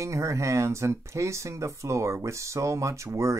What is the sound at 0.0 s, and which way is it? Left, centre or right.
Speech, right.